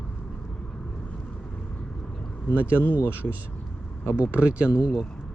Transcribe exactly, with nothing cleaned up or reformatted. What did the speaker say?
Натягнуло щось. Або притягнуло.